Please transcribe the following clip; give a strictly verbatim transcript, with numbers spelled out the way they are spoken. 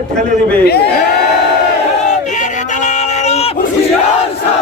ঠেলে দিবে।